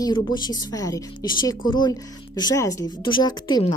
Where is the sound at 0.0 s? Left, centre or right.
Centre.